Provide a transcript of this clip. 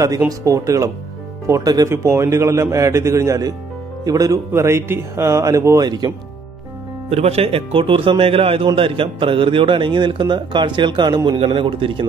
അധികം സ്പോട്ടുകളും ഫോട്ടോഗ്രാഫി പോയിന്റുകളെല്ലാം ആഡ് ചെയ്ത് കഴിഞ്ഞാൽ ഇവിടെ ഒരു വെറൈറ്റി അനുഭവമായിരിക്കും. ഒരുപക്ഷെ എക്കോ ടൂറിസം മേഖല ആയതുകൊണ്ടായിരിക്കാം പ്രകൃതിയോട് അണങ്ങി നിൽക്കുന്ന കാഴ്ചകൾക്കാണ് മുൻഗണന കൊടുത്തിരിക്കുന്നത്.